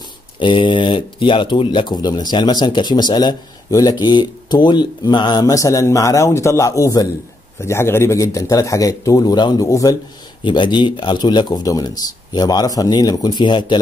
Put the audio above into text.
دي على طول lack of dominance. يعني مثلا كانت في مسألة يقول لك إيه؟ tall مع مثلا مع round يطلع oval، فدي حاجة غريبة جدا، ثلاث حاجات، tall و round و oval، يبقى دي على طول lack of dominance. يعني بعرفها منين؟ لما يكون فيها.